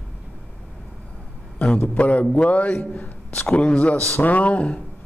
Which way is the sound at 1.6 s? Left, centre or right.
Left.